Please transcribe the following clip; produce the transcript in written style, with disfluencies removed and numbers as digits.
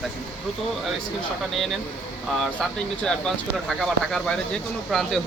দেখেন, দ্রুত স্ক্রিনশটটা নিয়ে নেন। আর সামথিং কিছু অ্যাডভান্স করে ঢাকা বা ঢাকার বাইরে যে কোনো প্রান্তে।